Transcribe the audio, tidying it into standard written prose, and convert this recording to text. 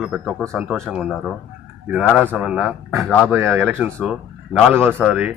ప్రతి ఒక్కరు సంతోషంగా ఉన్నారు. ఇది నారాయణ స్వామి అన్న రాబోయే ఎలక్షన్స్ నాలుగోసారి.